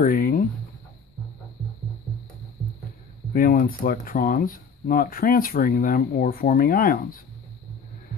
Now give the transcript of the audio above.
Valence electrons, not transferring them or forming ions.